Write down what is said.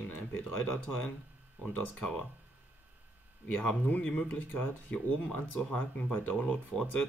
MP3-Dateien und das Cover. Wir haben nun die Möglichkeit, hier oben anzuhaken bei Download fortsetzen.